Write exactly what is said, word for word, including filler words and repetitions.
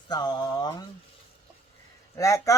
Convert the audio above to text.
สอง และก็